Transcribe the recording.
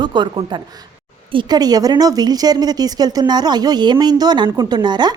కోరుకుంటాను. ఇక్కడ ఎవరినో వీల్ చైర్ మీద తీసుకెళ్తున్నారు, అయ్యో ఏమైందో అని అనుకుంటున్నారా?